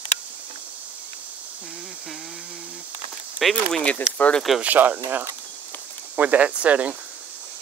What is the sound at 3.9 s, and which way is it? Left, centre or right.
Speech, left.